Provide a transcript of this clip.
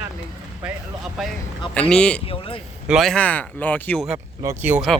ไปเอาไปเอาไป อันนี้ เกี่ยวเลย 105รอคิวครับ รอคิวเข้า